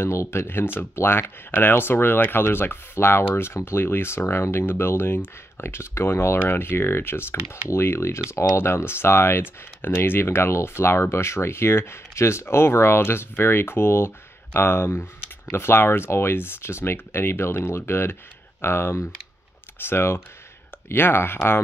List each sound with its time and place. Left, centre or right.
0.0 s speech: left
0.9 s speech: left